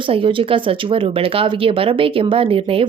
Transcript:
ಸಂಯೋಜಕ ಸಚಿವರು ಬೆಳಗಾವಿಗೆ ಬರಬೇಕೆಂಬ ನಿರ್ಣಯ.